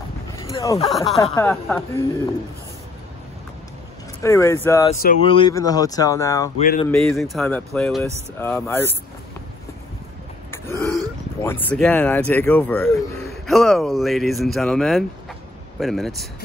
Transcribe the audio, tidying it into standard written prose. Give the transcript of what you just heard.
No. Anyways, so we're leaving the hotel now. We had an amazing time at Playlist. Once again, I take over. Hello, ladies and gentlemen. Wait a minute.